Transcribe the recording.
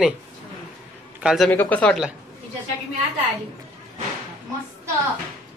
नाही, कालचा मेकअप कसा वाटला? तिच्यासाठी मी आता आली. मस्त.